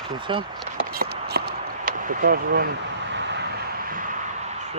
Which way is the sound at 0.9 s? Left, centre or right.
Right.